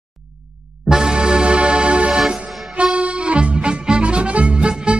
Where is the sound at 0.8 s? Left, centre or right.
Centre.